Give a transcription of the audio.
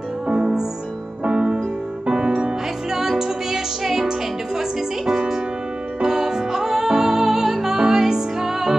I've learned to be ashamed, Hände vors Gesicht, of all my scars.